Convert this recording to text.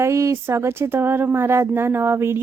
સ્વાગત છે તમારું મારા આજના નવા વીડિયો.